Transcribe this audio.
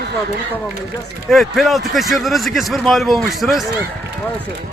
Vardı, onu tamamlayacağız. Evet, penaltı kaçırdınız, 2-0 mağlup olmuştunuz. Evet, maalesef.